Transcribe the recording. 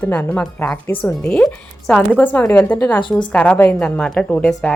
వెళ్తున్నాను, మాకు ప్రాక్టీస్ ఉంది. సో అందుకోసం అక్కడ వెళ్తుంటే నా షూస్ ఖరాబ్ అయిందనమాట 2 డేస్ బ్యాక్.